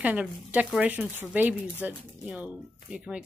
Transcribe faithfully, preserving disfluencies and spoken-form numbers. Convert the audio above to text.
Kind of decorations for babies that, you know, you can make.